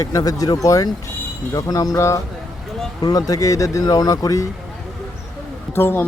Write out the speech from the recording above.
টেকনাফের 0 পয়েন্ট। যখন আমরা খুলনা থেকে ঈদের দিন রওনা করি, প্রথম।